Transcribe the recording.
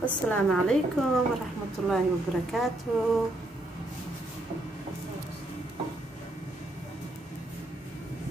Asalaamu calaykum waraxmatullaahi wabarakaatu.